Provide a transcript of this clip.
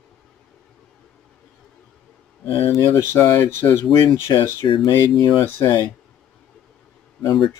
And the other side says Winchester, made in USA. Number